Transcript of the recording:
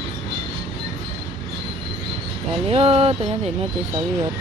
Cả liu tôi nhớ thì nó chỉ sợ.